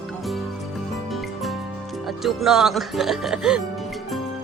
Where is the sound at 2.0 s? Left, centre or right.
Centre.